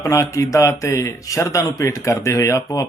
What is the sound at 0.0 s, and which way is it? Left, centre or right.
A man's voice, left.